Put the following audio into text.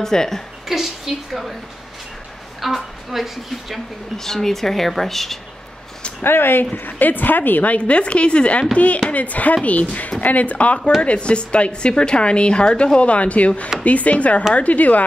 Loves it. Because she keeps going. Like she keeps jumping. She needs her hair brushed. Anyway, it's heavy. Like, this case is empty and it's heavy and it's awkward. It's just like super tiny, hard to hold on to. These things are hard to do up.